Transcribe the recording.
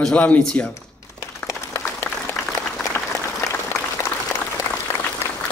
Náš hlavný cieľ.